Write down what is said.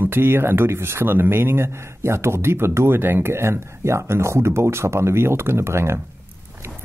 En door die verschillende meningen, ja, toch dieper doordenken en, ja, een goede boodschap aan de wereld kunnen brengen.